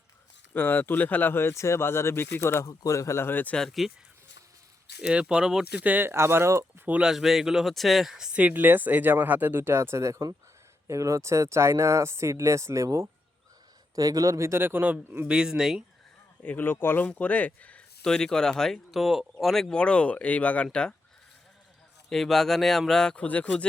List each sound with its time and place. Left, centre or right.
0.5 s speech: left
3.7 s speech: centre
4.9 s speech: centre
5.8 s speech: right
6.8 s speech: centre
7.1 s speech: centre
8.4 s speech: right
13.9 s speech: right
15.3 s speech: centre
16.4 s speech: left
18.0 s speech: centre
22.1 s speech: centre